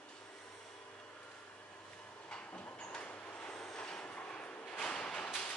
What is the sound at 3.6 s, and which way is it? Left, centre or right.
Train, centre.